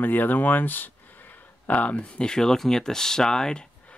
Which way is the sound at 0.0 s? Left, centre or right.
Left.